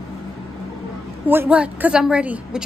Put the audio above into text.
Wait, what? Because I'm ready. With